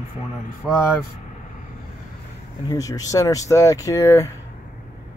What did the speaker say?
495. And here's your center stack here.